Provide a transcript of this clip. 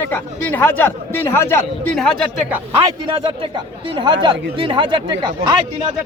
টাকা, 3000, 3000, 3000 টাকা, আয় 3000 টাকা, 3000, 3000 টাকা, আয় 3000।